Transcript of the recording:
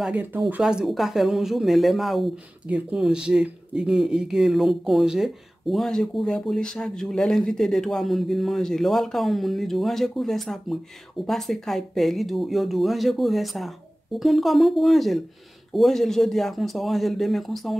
Pa gen tan, ou chwazi, ou ka fè l yon jou, men lè mari w gen konje, li gen long konje, ou ranje kouvè pou li chak jou. Lè l envite de twa moun vin manje, lè w al kay yon moun, li di w ranje kouvè sa pou mwen. Ou pase kay pè, li di w, yo di w ranje kouvè sa. Ou konn kòman pou ranje l. Ou ranje l jodi a konsa, ou ranje l demen konsa.